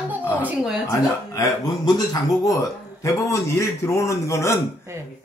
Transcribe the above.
잠그고 오신 거예요, 지금? 아니요, 문도 잠그고 대부분 일 들어오는 거는 네.